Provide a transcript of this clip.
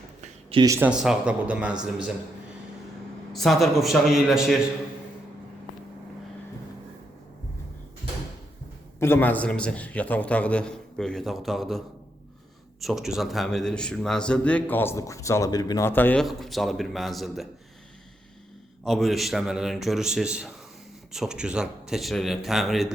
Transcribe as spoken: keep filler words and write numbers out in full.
Girişdən sağda burada mənzilimizin sanitar qovşağı yerləşir. Burada mənzilimizin yataq otağıdır, böyük yataq otağıdır. Çox gözəl təmir edilmiş bir mənzildir. Qazlı, kupçalı bir binadayıq, kupçalı bir mənzildir. Aboy işləmələrini görürsünüz. Çox gözəl, təkrar edirəm, təmir edilib.